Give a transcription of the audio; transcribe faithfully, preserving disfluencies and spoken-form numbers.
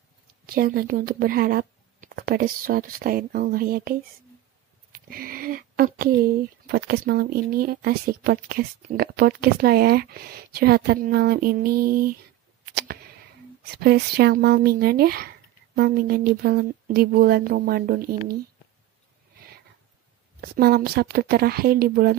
Jangan lagi untuk berharap kepada sesuatu selain Allah ya guys. Oke, podcast malam ini asik podcast, nggak podcast lah ya. Curhatan malam ini spesial malmingan ya. Malmingan di bulan, di bulan Ramadan ini. Malam Sabtu terakhir di bulan